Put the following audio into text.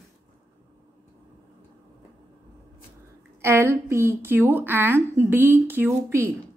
LPQ and DQP.